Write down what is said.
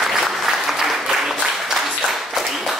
Thank you very much.